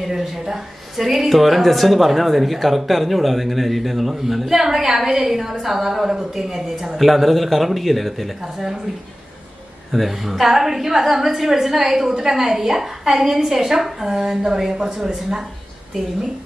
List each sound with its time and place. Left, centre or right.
0.0 s a woman's voice: centre
9.9 s a woman's voice: centre